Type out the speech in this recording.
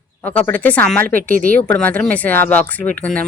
ఒకప్పుడైతే సామాన్లు పెట్టేది, ఇప్పుడు మాత్రం ఆ బాక్సులు పెట్టుకుంది.